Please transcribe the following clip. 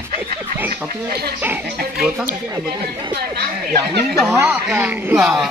Tapi botak nggak sih rambutnya? Ya enggak.